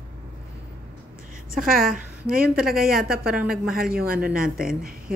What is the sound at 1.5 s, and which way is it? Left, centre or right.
Speech, right.